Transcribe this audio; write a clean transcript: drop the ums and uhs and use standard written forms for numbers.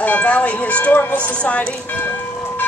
Valley Historical Society.